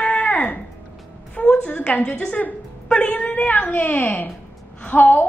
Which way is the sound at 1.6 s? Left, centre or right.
Left.